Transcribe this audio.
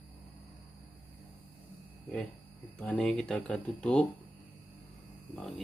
Okey, lepas ni kita akan tutup. Bagi.